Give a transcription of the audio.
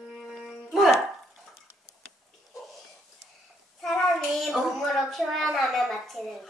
뭐야? 사람이 몸으로 표현하면 맞히는 거.